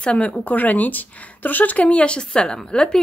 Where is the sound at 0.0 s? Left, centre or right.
Centre.